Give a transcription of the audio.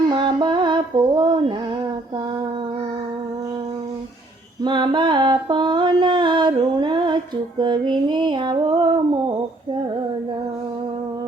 મા બાપોના કામ. મા બાપના ઋણ ચૂકવીને આવો મોક્ષધામ.